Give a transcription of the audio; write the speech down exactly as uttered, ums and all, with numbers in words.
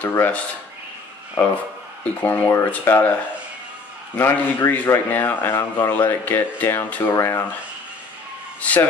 The rest of lukewarm water. It's about a ninety degrees right now, and I'm gonna let it get down to around seventy.